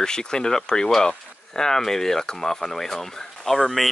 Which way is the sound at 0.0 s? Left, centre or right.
Centre.